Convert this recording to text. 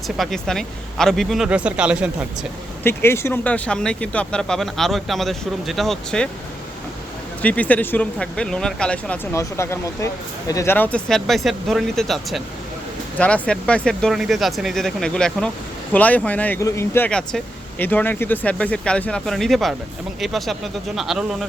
পাকিস্তানি আরও বিভিন্ন ড্রেসের কালেকশন থাকছে। ঠিক এই শোরুমটার সামনেই কিন্তু আপনারা পাবেন আরও একটা আমাদের শোরুম, যেটা হচ্ছে থ্রি পিসের শোরুম থাকবে। লোনের কালেকশন আছে 900 টাকার মধ্যে। এই যে যারা হচ্ছে set by set ধরে নিতে চাচ্ছেন, যারা set by set ধরে নিতে চাচ্ছেন, এই যে দেখুন এগুলো এখনও খোলাই হয় না, এগুলো ইনট্যাক্ট আছে। এই ধরনের কিন্তু set by set collection আপনারা নিতে পারবেন। এবং এই পাশে আপনাদের জন্য আরও লোনের।